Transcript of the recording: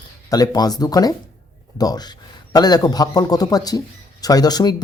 তাহলে 5 দুখানে 10। তাহলে দেখো ভাগফল কত পাচ্ছি? 6.2।